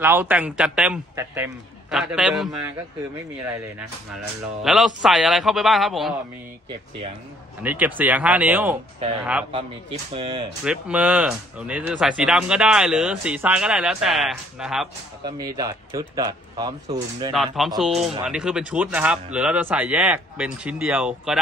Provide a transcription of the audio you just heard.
เราแต่งจัดเต็ม จัดเต็ม จัดเต็ม ถ้าเดิมๆมาก็คือไม่มีอะไรเลยนะ มาแล้วรอ แล้วเราใส่อะไรเข้าไปบ้างครับผม ก็มีเก็บเสียง อันนี้เก็บเสียง 5 นิ้ว ใช่ นะครับ แล้วก็มี grip มือ grip มือตรงนี้จะใส่สีดำก็ได้หรือสีทรายก็ได้แล้วแต่นะครับ แล้วก็มี dot ชุด dot พร้อมซูมด้วยนะ dot พร้อมซูม อันนี้คือเป็นชุดนะครับ หรือเราจะใส่แยกเป็นชิ้นเดียวก็ได้